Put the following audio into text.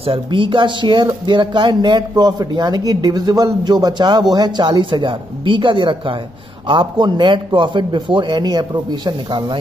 Sir B का share दे रखा है नेट प्रॉफिट, यानी कि डिविजिबल जो बचा है वो है 40,000, बी का दे रखा है। आपको net profit before any appropriation निकालना है।